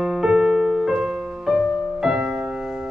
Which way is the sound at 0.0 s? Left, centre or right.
Centre.